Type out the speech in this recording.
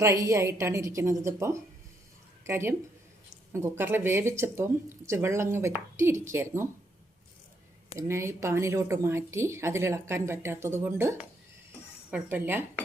Dry ആയിട്ടാണ് ഇരിക്കുന്നത് ഇതിപ്പോൾ. കാര്യം കുക്കറിൽ വേവിച്ചപ്പം വെള്ളം അങ്ങ് വറ്റിയിരിക്കുകയായിരുന്നു. പിന്നെ ഈ പാനിലോട്ട് മാറ്റി അതിലിളക്കാൻ പറ്റാത്തത് കൊണ്ട് കുഴപ്പമില്ല.